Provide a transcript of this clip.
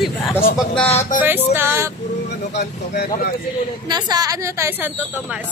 Diba? Tapos pag naata First stop. Puro ano, kanto, kaya traffic. Nasa ano na tayo, Santo Tomas.